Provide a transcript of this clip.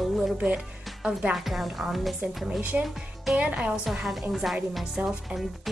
A little bit of background on this information, and I also have anxiety myself, and